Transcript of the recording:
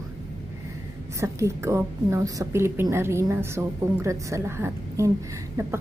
Sa kick-off, no, sa Philippine Arena. So congrats sa lahat and